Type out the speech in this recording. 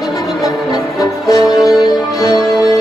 (no speech)